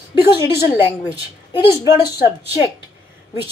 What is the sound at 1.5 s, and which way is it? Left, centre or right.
Speech, centre.